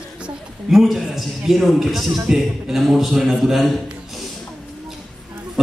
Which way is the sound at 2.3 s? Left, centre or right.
Centre.